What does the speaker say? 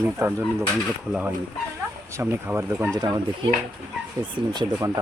তার জন্য দোকানগুলো খোলা হয়নি। সামনে খাবার দোকান যেটা আমরা দেখে এসেছিলাম, সে দোকানটা।